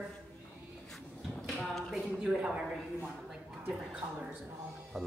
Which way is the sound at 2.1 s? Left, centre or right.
Centre.